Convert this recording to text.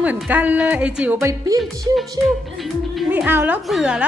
เหมือนกันเลยไอจิ๋วไปปิ้นชิวชิว ไม่เอาแล้วเบื่อแล้ว